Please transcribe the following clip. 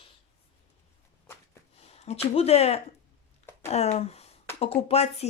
Чи буде окупація?